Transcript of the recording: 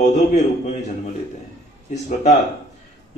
पौधों के रूप में जन्म लेते हैं। इस प्रकार।